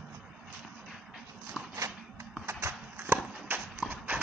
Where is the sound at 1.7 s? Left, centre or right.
Right.